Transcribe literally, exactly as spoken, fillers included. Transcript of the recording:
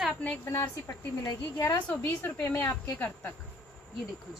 आपने एक बनारसी पट्टी मिलेगी ग्यारह सौ बीस रुपए में आपके घर तक। ये देखो।